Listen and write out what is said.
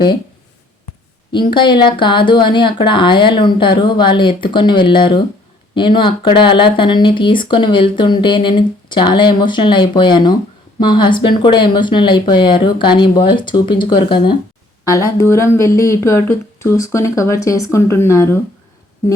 ఇంకా ఇలా కాదు అని అక్కడ ఆయాలు ఉంటారు, వాళ్ళు ఎత్తుకొని వెళ్ళారు. నేను అక్కడ అలా తనని తీసుకొని వెళ్తుంటే నేను చాలా ఎమోషనల్ అయిపోయాను. మా హస్బెండ్ కూడా ఎమోషనల్ అయిపోయారు. కానీ బాయ్స్ చూపించుకోరు కదా. అలా దూరం వెళ్ళి ఇటు అటు చూసుకొని కవర్ చేసుకుంటున్నారు.